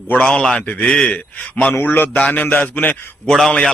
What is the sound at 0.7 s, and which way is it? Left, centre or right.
A man's voice, left.